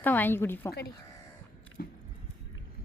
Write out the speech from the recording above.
தான் வாங்கி குடிப்போம்.